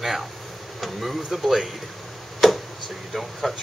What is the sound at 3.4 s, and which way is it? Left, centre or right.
Speech, centre.